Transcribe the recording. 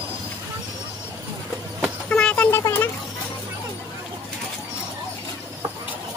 हमारा तो अंदर को है ना।